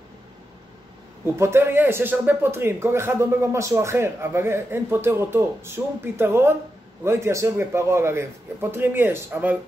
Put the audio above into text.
הוא פותר יש הרבה פותרים, כל אחד אומר לו משהו אחר, אבל אין פותר אותו. שום פתרון לא יתיישב לפרעה על הלב. פותרים יש, אבל